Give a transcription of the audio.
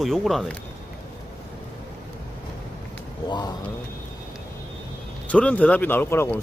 욕을 하네. 와, 저런 대답이 나올 거라고는.